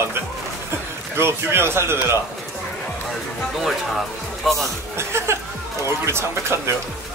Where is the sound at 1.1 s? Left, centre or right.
Right.